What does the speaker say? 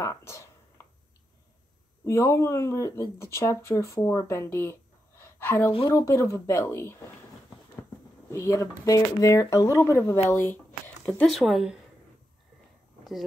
Not. We all remember that the chapter 4 Bendy had a little bit of a belly. He had a little bit of a belly, but this one does